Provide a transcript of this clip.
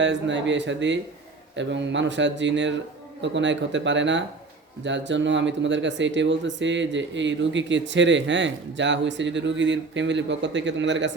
নাই বিয়ে শাদী, এবং মানুষ আর জিনের কখনো এক হতে পারে না। যার জন্য আমি তোমাদের কাছে এটাই বলতেছি যে এই রুগীকে ছেড়ে, হ্যাঁ, যা হয়েছে যদি রুগীর ফ্যামিলির পক্ষ থেকে তোমাদের কাছে।